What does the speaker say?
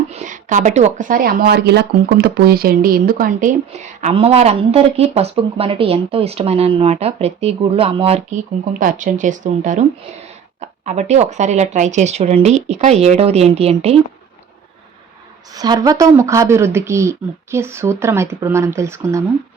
కాబట్టి ఒక్కసారి అమ్మవారికి ఇలా కుంకుమతో పూజ చేయండి. ఎందుకంటే అమ్మవారు అందరికీ పసుపు కుంకుమ అనేది ఎంతో ఇష్టమైన అనమాట. ప్రతి గుడిలో అమ్మవారికి కుంకుమతో అర్చన చేస్తూ ఉంటారు. కాబట్టి ఒకసారి ఇలా ట్రై చేసి చూడండి. ఇక ఏడవది ఏంటి అంటే సర్వతోముఖాభివృద్ధికి ముఖ్య సూత్రం అయితే ఇప్పుడు మనం తెలుసుకుందాము.